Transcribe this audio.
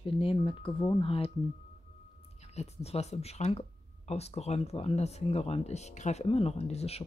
Wir nehmen mit Gewohnheiten. Ich habe letztens was im Schrank ausgeräumt, woanders hingeräumt. Ich greife immer noch in diese Schublade.